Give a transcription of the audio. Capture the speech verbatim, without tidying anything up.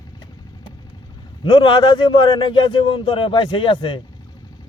নূর মাদাজি মরে না গিয়া জীবন তোরে বাইসেই আছে।